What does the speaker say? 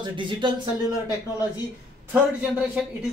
Digital cellular technology. Third generation, it is.